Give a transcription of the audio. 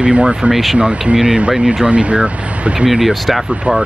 Give you more information on the community, inviting you to join me here for the community of Stafford Park.